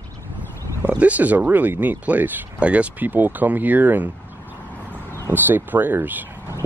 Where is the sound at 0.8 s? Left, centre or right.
Centre.